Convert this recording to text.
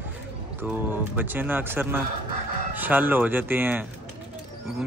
तो बच्चे ना अक्सर ना शल हो जाते हैं।